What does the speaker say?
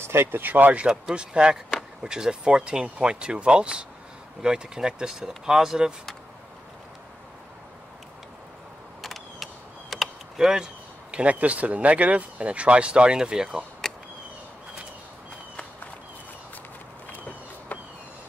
Take the charged up BoostPak, which is at 14.2 volts. I'm going to connect this to the positive. Good. Connect this to the negative and then try starting the vehicle.